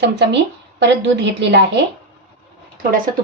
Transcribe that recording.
चमचा मी परत दूध घेतलेलं आहे. थोडंसं.